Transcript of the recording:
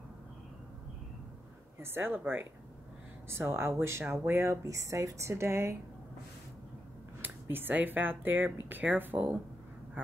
And celebrate. So I wish y'all well. Be safe today. Be safe out there. Be careful. All